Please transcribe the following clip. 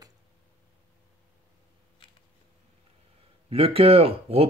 Le chœur.